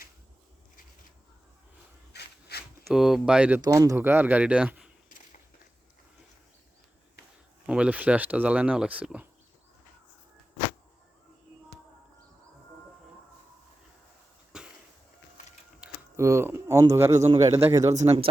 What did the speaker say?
তো বাইরে তো অন্ধকার, গাড়িটা মোবাইলে ফ্ল্যাশটা জ্বালায় নেওয়া লাগছিল। তো অন্ধকারের জন্য গাড়িটা দেখাইতে পারছি না। আমি।